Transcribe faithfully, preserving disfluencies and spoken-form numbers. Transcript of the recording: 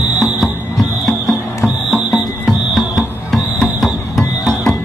(no speech)